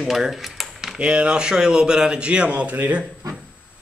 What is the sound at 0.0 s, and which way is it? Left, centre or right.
Speech, centre.